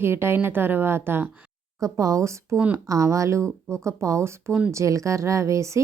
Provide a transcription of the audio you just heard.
Heat అయిన తర్వాత ఒక పావు స్పూన్ ఆవాలు, ఒక పావు స్పూన్ జీలకర్ర వేసి.